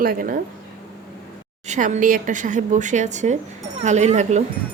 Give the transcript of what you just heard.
লাগে না। সামনেই একটা সাহেব বসে আছে, ভালোই লাগলো।